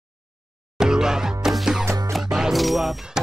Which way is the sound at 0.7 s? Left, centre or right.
Centre.